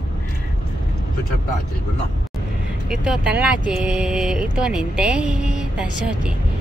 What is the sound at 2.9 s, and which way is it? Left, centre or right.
Speech, centre.